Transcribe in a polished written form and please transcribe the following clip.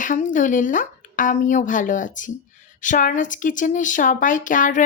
আলহামদুলিল্লাহ, আমিও ভালো আছি। স্বর্ণাজ কিচেনে সবাইকে আরও